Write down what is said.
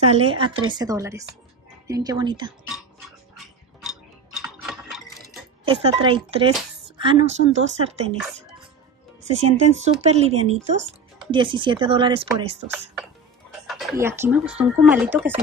Sale a 13 dólares. Miren qué bonita. Esta trae tres, ah no, son dos sartenes. Se sienten súper livianitos. 17 dólares por estos. Y aquí me gustó un comalito que se